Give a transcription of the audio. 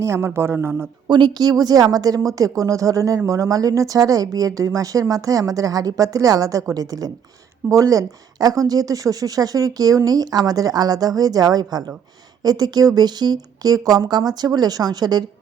আমার বড় ননদ। উনি কি বুঝে আমাদের মধ্যে কোনো ধরনের মনোমালিন্য ছাড়াই বিয়ের 2 মাসের মাথায় আমাদের হাঁড়ি পাতিলে আলাদা করে দিলেন। বললেন, এখন যেহেতু শ্বশুর শাশুড়ি কেউ নেই, আমাদের আলাদা হয়ে যাওয়াই ভালো। এতে কেউ বেশি কেউ কম কামাচ্ছে বলে সংসারের।